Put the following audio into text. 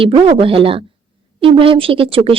তীব্র অবহেলা। ইব্রাহিম শেখের চোখের।